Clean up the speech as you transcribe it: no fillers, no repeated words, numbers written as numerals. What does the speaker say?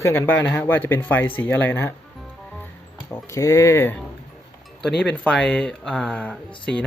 เครื่องกันบ้างนะฮะว่าจะเป็นไฟสีอะไรนะฮะ โอเค ตัวนี้เป็นไฟ สี